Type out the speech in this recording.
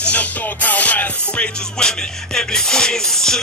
Them dog pound riders, courageous women, ebony queens.